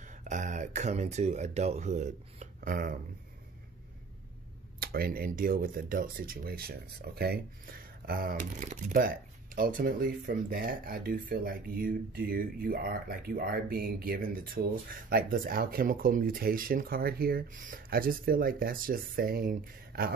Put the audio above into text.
come into adulthood and deal with adult situations, okay? But ultimately from that, I do feel like you are being given the tools, like this alchemical mutation card here. I just feel like that's just saying, I